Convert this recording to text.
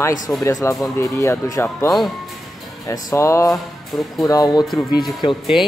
Mais sobre as lavanderias do Japão, é só procurar o outro vídeo que eu tenho.